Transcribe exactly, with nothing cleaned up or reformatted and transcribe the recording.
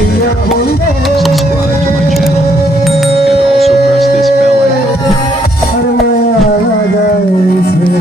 Subscribe to my channel. And also press this bell icon.